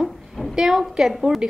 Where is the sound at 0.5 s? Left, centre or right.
Centre.